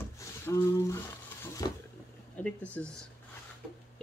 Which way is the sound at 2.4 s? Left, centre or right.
Centre.